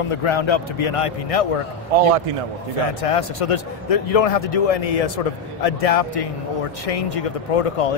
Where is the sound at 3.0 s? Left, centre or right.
Left.